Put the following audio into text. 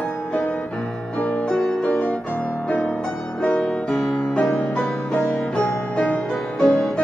(no speech)